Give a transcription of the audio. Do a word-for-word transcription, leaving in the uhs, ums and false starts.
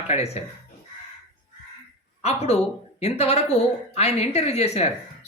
మాట్లాడేశాడు. అప్పుడు ఇంతవరకు ఆయన ఇంటర్వ్యూ చేసినారు.